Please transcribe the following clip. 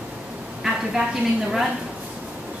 After vacuuming the rug,